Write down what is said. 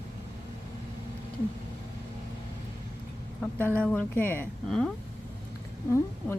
밥 달라고 이렇게, 응? 응?